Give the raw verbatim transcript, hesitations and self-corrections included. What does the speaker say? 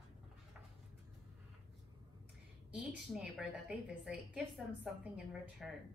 Each neighbor that they visit gives them something in return.